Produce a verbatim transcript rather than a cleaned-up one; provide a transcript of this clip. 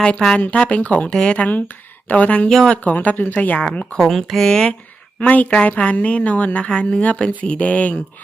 ายพันธุ์ถ้าเป็นของแท้ทั้งตอทั้งยอดของทับทิมสยามของแท้ไม่กลายพันธุ์แน่นอนนะคะ เนื้อเป็นสีแดง